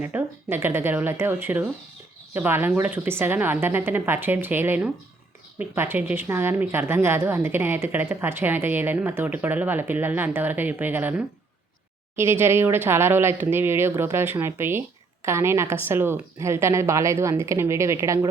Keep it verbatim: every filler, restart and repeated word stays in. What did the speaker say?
అన్నట్టు దగ్గర దగ్గర వాళ్ళు అయితే వచ్చారు. ఇక వాళ్ళని కూడా చూపిస్తా కానీ అందరిని అయితే నేను పరిచయం చేయలేను. మీకు పరిచయం చేసినా కానీ మీకు అర్థం కాదు. అందుకే నేనైతే ఇక్కడైతే పరిచయం అయితే చేయలేను. మా తోటి కోడలు వాళ్ళ పిల్లల్ని అంతవరకే చూపించగలను. ఇది జరిగి కూడా చాలా రోజులు అవుతుంది వీడియో గృహప్రవేశం అయిపోయి. కానీ నాకు అస్సలు హెల్త్ అనేది బాగాలేదు. అందుకే నేను వీడియో పెట్టడం కూడా.